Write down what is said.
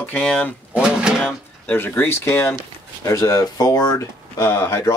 Can, oil can, there's a grease can, there's a Ford hydraulic.